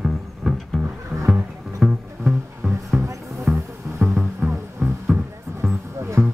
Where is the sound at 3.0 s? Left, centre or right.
Right.